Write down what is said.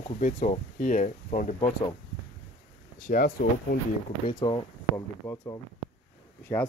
Incubator here from the bottom. She has to open the incubator from the bottom. She has.